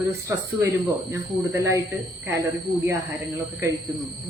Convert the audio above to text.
ഒരു സ്ട്രെസ് വരുമ്പോൾ ഞാൻ കൂടുതലായിട്ട് കാലറി കൂടിയ ആഹാരങ്ങളൊക്കെ കഴിക്കുന്നു.